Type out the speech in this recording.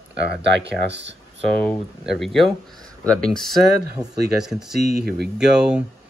die cast. So there we go. With that being said, hopefully you guys can see. Here we go.